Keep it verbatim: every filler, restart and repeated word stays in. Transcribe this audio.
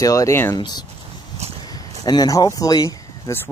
Till it ends. And then hopefully this